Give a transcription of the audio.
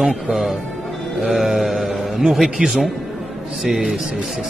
Donc, nous récusons ces